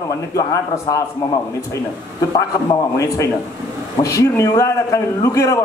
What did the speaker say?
भन्ने त्यो आँट र साहस ममा हुने छैन, त्यो ताकत ममा हुने छैन। म शिर निहुराएर कहीँ लुकेर।